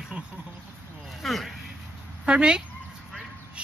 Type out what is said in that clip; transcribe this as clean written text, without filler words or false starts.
Pardon me?